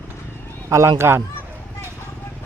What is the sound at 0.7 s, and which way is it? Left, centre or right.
Speech, right.